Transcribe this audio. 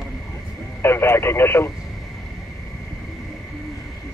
MVAC ignition.